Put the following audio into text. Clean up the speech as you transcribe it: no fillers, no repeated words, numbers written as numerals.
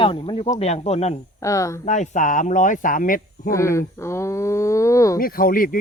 นี่มันอยู่กกแดงต้นนั่น เออ ได้303 เมตรห่วงหนึ่ง โอ้ มีเขารีบอยู่